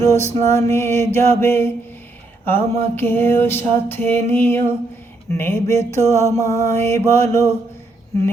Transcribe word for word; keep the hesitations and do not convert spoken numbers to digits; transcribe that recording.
স্নানে যাবে, আমাকেও সাথে নিও, নেবে তো আমায় বলো।